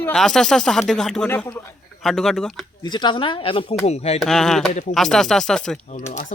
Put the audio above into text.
আস্তে আস্তে আস্তে, হাত ঢুকা, হাত ঢুকা, হাত ঢুকা, হাত ঢুকা। নিচেটা আছে না, একদম ফুং ফুং। হ্যাঁ, এটা। হ্যাঁ। এটা ফুং। আস্তে আস্তে আস্তে আস্তে। আস্তে।